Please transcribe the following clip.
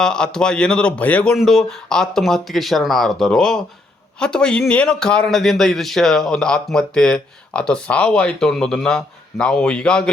ಅಥವಾ ಏನಾದರೂ ಭಯಗೊಂಡು ಆತ್ಮಹತ್ಯೆಗೆ ಶರಣಾದರೋ ಅಥವಾ ಇನ್ನೇನೋ ಕಾರಣದಿಂದ ಇದು ಒಂದು ಆತ್ಮಹತ್ಯೆ ಅಥವಾ ಸಾವಾಯಿತು ಅನ್ನೋದನ್ನು ನಾವು ಈಗಾಗಲೇ.